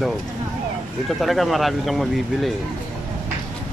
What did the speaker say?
Dito talaga marami kang mabibili.